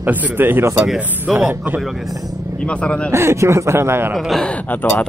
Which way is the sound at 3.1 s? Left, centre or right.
Right.